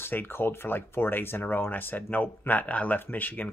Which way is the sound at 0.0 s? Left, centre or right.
Left.